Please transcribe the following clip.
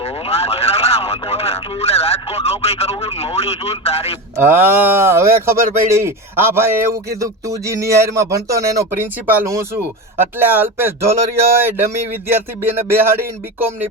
મારે કામ હતું એટલે. છું ને રાજકોટ નોકરી કરું છું ને મવડી છું ને તારી. હા, હવે ખબર પડી. આ ભાઈ એવું કીધું કે તું જી નિહારમાં ભણતો ને એનો પ્રિન્સિપાલ હું છું. એટલે આ અલ્પેશ ઢોલરિયો ડમી વિદ્યાર્થી બેને બેહાડીને બીકોમ ની.